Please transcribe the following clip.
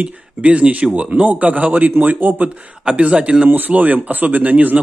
Без ничего. Но, как говорит мой опыт, обязательным условием, особенно незнакомым